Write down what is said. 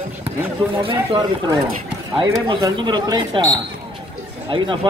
En su momento, árbitro. Ahí vemos al número 30. Hay una falta.